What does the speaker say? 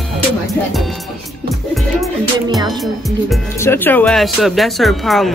Get me out your. Shut your ass up. That's her problem.